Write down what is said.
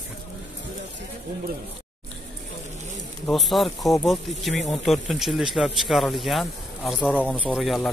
11 ming. Do'stlar, Cobalt 2014-yilda ishlab chiqarilgan, arzonrog'ini so'raganlar.